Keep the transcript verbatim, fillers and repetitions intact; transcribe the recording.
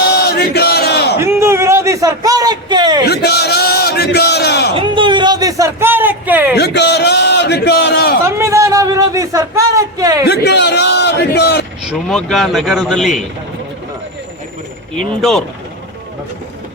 ಧಿಕ್ಕಾರ. ಹಿಂದೂ ವಿರೋಧಿ ಸರ್ಕಾರಕ್ಕೆ ಧಿಕ್ಕಾರ, ಧಿಕ್ಕಾರ. ಹಿಂದೂ ವಿರೋಧಿ ಸರ್ಕಾರಕ್ಕೆ ಧಿಕ್ಕಾರ, ಧಿಕ್ಕಾರ. ಸಂವಿಧಾನ ವಿರೋಧಿ ಸರ್ಕಾರಕ್ಕೆ ಧಿಕ್ಕಾರ, ಧಿಕ್ಕಾರ. ಶಿವಮೊಗ್ಗ ನಗರದಲ್ಲಿ ಇಂಡೋರ್.